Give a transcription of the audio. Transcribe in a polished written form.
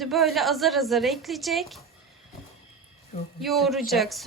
Böyle azar azar ekleyecek. Yoğuracak.